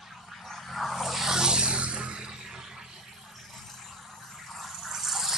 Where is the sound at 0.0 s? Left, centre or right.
Centre.